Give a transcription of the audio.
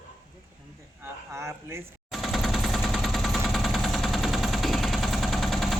అంతే ఆ ప్లేస్.